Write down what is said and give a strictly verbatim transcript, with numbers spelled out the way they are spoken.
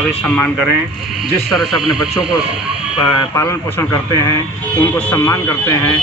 भी सम्मान करें, जिस तरह से अपने बच्चों को पालन पोषण करते हैं, उनको सम्मान करते हैं।